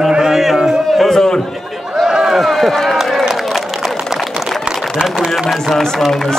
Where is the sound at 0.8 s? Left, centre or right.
Centre.